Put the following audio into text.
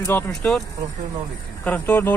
164 44 02. 44.